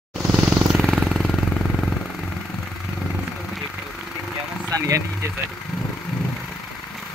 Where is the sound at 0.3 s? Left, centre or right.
Centre.